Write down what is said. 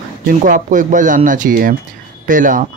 जिनको आपको एक बार जानना चाहिए। पहला,